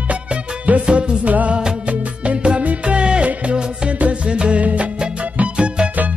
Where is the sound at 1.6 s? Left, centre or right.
Right.